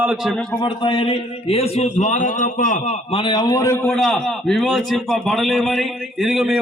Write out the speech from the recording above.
క్షమింపబడతాయని, యేసు ద్వారా తప్ప మనం ఎవ్వరూ కూడా విమోచింపబడలేమని ఇదిగో మీ.